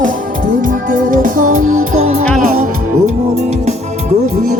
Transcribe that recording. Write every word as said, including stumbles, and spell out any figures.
প্রেমিকের কল্পনা ও মনের গভীর।